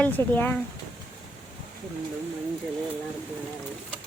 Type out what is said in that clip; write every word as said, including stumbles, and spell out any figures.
செடியா? புல்லு மஞ்சள் எல்லாம் இருக்குது நிறைய.